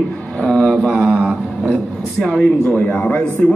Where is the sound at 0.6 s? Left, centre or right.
Centre.